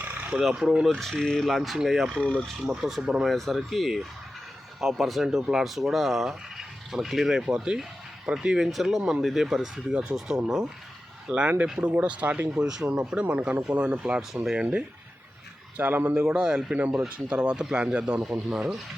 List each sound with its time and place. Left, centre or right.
0.0 s a sound: right
0.3 s speech: centre
0.9 s speech: centre
12.5 s speech: centre
15.8 s speech: right
16.1 s speech: centre